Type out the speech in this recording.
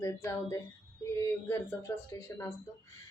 जाऊ दे, हे घरचं फ्रस्ट्रेशन असतं.